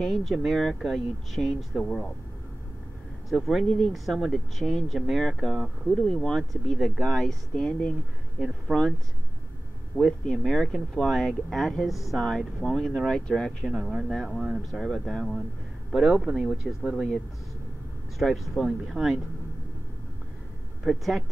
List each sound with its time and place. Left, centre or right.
0.0 s speech: centre
3.3 s speech: centre
8.7 s speech: right
10.2 s speech: centre
15.9 s speech: centre
18.2 s speech: centre
20.8 s speech: centre